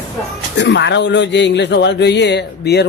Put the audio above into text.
મારા ઓલો જે ઇંગ્લિશનો વર્ડ જોઈએ, બિયર.